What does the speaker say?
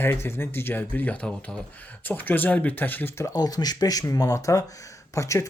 Həyət evinin digər bir yataq otağı. Çox gözəl bir təklifdir. 65 min manata paket.